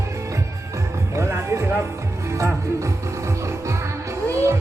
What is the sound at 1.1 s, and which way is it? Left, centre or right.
Music, right.